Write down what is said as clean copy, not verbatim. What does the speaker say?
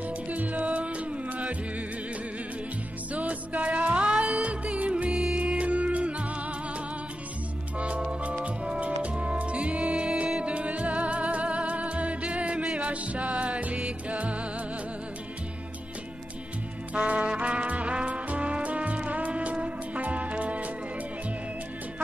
Glömmer du, så ska jag alltid minnas. Ty du lärde mig vad kärlek är.